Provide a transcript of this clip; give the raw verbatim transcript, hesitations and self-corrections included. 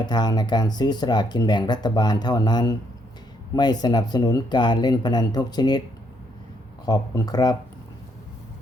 ทางในการซื้อสลากกินแบ่งรัฐบาลเท่านั้น ไม่สนับสนุนการเล่นพนันทุกชนิด ขอบคุณครับ